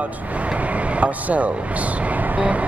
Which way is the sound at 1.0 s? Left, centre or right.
Right.